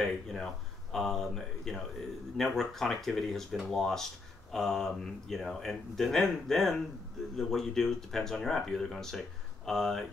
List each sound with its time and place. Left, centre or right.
0.0 s speech: centre